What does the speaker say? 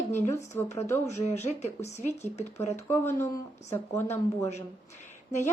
Людство продовжує жити у світі, підпорядкованому законам Божим.